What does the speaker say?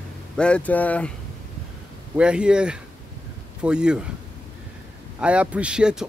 But we're here for you. I appreciate